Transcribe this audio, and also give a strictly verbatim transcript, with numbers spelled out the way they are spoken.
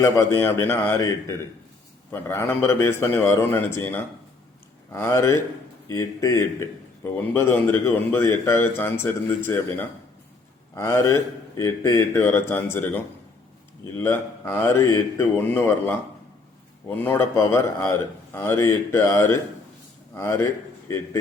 பார்த்தீங்க அப்படின்னா ஆறு எட்டு இருக்கு. இப்போ ட்ரா நம்பரை பேஸ் பண்ணி வரும்னு நினச்சிங்கன்னா ஆறு எட்டு எட்டு. இப்போ ஒன்பது வந்திருக்கு. ஒன்பது எட்டாக சான்ஸ் இருந்துச்சு அப்படின்னா ஆறு எட்டு எட்டு வர சான்ஸ் இருக்கும். இல்லை ஆறு எட்டு ஒன்று வரலாம். ஒன்னோட பவர் ஆறு. ஆறு எட்டு ஆறு, ஆறு எட்டு.